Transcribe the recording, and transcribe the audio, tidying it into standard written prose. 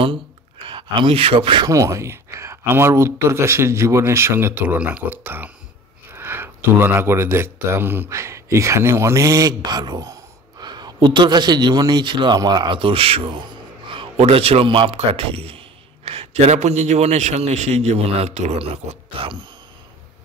আমি সবসময় আমার উত্তরকাশীর জীবনের সঙ্গে তুলনা করতাম, তুলনা করে দেখতাম এখানে অনেক ভালো। উত্তরকাশীর জীবনেই ছিল আমার আদর্শ, ওটা ছিল মাপকাঠি। চেরাপুঞ্জি জীবনের সঙ্গে সেই জীবনের তুলনা করতাম।